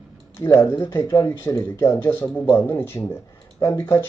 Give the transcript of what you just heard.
İleride de tekrar yükselecek. Yani CASA bu bandın içinde. Ben birkaç